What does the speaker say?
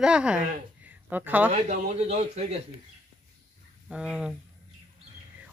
দেওয়া হয়? ও খাওয়া। দামোদর জল ছেড়ে গেছি। ও।